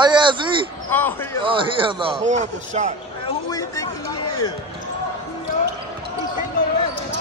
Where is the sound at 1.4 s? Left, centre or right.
Right.